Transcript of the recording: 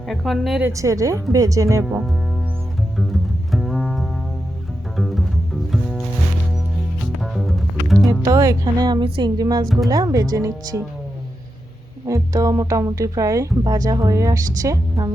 এখন নেড়ে ছেড়ে ভেজে নেব। তো এখানে আমি চিংড়ি মাছগুলা ভেজে নিচ্ছি। তো মোটামুটি প্রায় ভাজা হয়ে আসছে। আমি।